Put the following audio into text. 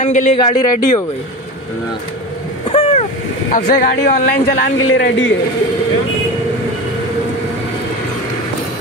के लिए गाड़ी रेडी हो गई। अब से गाड़ी ऑनलाइन चलान के लिए रेडी है।